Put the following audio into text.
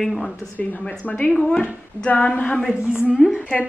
Und deswegen haben wir jetzt mal den geholt. Dann haben wir diesen.